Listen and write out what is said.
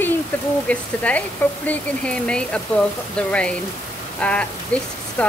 15th of August today. Hopefully you can hear me above the rain. This